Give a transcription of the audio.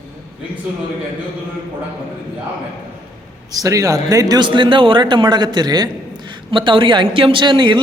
ಲಿಂಗಸೂರವರಿಗೆ, ದೇವದೂರವ್ರಿಗೆ ಕೊಡಕ್ಕೆ ಬಂದ್ರೆ ಇದು ಯಾವ ಲೆಕ್ಕ? ಸರ್, ಈಗ 15 ದಿವಸದಿಂದ ಹೋರಾಟ ಮಾಡಕತ್ತೀರಿ, ಮತ್ತು ಅವರಿಗೆ ಅಂಕಿಅಂಶ ಏನು ಇಲ್ಲ.